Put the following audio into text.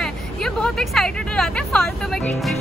ये बहुत एक्साइटेड हो जाते हैं फालतू में।